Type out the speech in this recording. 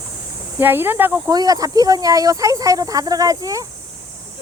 야, 이런다고 고기가 잡히겠냐? 이거 사이사이로 다 들어가지?